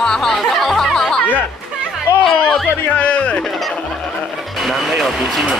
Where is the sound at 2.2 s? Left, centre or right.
Centre.